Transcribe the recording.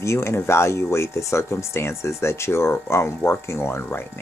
View and evaluate the circumstances that you're working on right